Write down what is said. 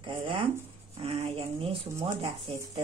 Sekarang yang ni semua dah settle.